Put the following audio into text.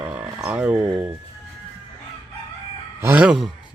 아유, 아유.